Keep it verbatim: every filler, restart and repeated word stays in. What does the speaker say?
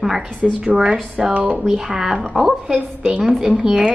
Marcus's drawer, so we have all of his things in here.